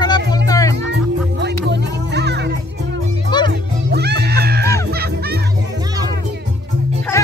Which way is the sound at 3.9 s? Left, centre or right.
Right.